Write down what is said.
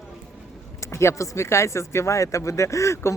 Я посміхаюся, співаю, та буде.